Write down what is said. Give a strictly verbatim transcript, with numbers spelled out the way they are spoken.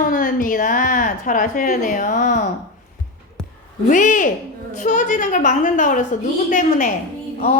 나오는 애입니다. 잘 아셔야 돼요. 왜 추워지는 걸 막는다고 그랬어? 누구 때문에? 어.